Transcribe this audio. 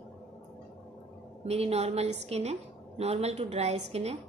मेरी normal skin है, normal to dry skin है।